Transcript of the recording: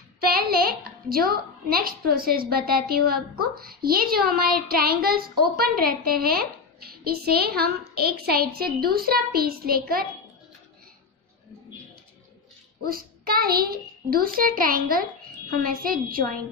पहले जो next process बताती हूँ आपको, ये जो हमारे ट्रायंगल्स ओपन रहते हैं इसे हम एक साइड से दूसरा पीस लेकर उसका ही दूसरा ट्रायंगल हम ऐसे ज्वाइन।